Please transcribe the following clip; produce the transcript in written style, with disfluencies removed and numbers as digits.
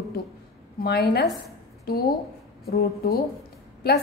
2 minus 2 root 2 plus.